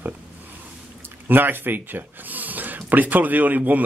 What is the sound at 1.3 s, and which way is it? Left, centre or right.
Speech, right.